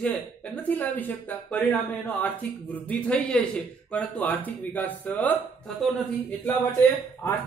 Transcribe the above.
છે એ નથી લાવી શકતા. પરિણામે એનો આર્થિક વૃદ્ધિ થઈ જાય છે, પરંતુ આર્થિક વિકાસ થતો નથી. એટલા માટે.